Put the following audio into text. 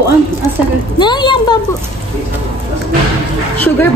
Asa ka? Na, yang babo. Sugar.